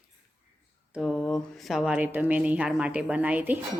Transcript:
તો સવારે તો મેં નિહાર માટે બનાવી હતી.